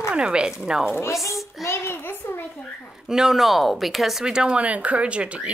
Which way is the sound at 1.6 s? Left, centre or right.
Left.